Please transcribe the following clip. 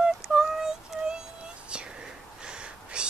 Oh my gosh.